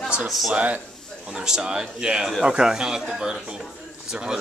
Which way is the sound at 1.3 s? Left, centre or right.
Centre.